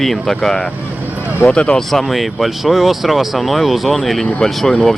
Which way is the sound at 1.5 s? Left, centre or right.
Left.